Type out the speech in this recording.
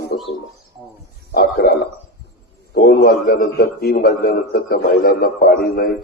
बसवलं 11ला. 2 वाजल्यानंतर, 3 वाजल्यानंतर त्या महिलांना पाणी नाही.